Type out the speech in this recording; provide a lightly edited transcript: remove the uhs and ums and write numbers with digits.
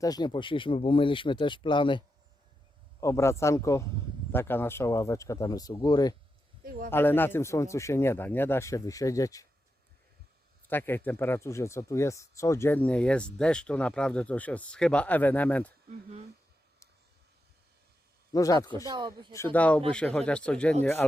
Też nie poszliśmy, bo mieliśmy też plany. Obracanko, taka nasza ławeczka tam jest u góry. Ale na tym słońcu się nie da się wysiedzieć. W takiej temperaturze, co tu jest, codziennie jest deszcz, to naprawdę to już jest chyba ewenement. No rzadkość. Przydałoby się chociaż codziennie.